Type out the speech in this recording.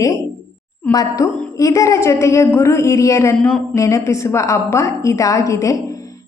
ಮತ್ತು ಇದರ ಜೊತೆಗೆ ಗುರು ಹಿರಿಯರನ್ನು ನೆನಪಿಸುವ ಹಬ್ಬ ಇದಾಗಿದೆ.